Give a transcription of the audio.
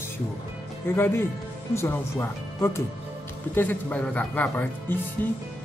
Regardez, nous allons voir. Ok, peut-être cette image va apparaître ici.